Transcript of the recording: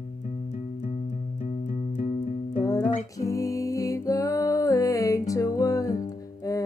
But I'll keep going to work.